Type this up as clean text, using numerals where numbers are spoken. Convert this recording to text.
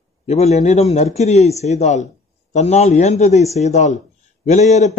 இவள் என்னிடம் நற்கிரியை செய்தால், தன்னால் இயன்றதை செய்தால், விலையேற.